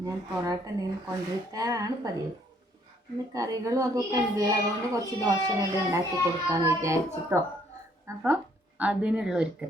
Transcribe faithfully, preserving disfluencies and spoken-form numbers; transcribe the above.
ഞാൻ പൊറോട്ട എന്തെങ്കിലും കൊണ്ടിരിക്കാറാണ് പതിവ്. പിന്നെ കറികളും അതൊക്കെ ഉണ്ട്, അതുകൊണ്ട് കുറച്ച് ദോശ രണ്ട് ഉണ്ടാക്കി കൊടുക്കാമെന്ന് വിചാരിച്ചിട്ടോ. അപ്പോൾ അതിനുള്ള ഒരുക്കത്തിൽ.